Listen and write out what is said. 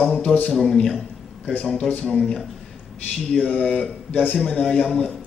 Întors în România, care s-au întors în România. Și de asemenea i-am